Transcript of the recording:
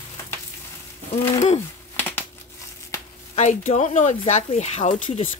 I don't know exactly how to describe.